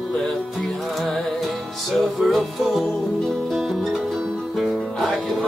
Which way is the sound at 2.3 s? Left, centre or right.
Centre.